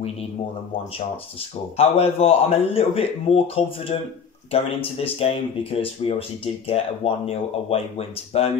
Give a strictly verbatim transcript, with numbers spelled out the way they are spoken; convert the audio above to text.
We need more than one chance to score. However, I'm a little bit more confident going into this game because we obviously did get a one nil away win to Birmingham.